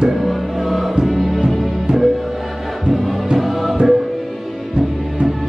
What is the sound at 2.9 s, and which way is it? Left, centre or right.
Music, centre.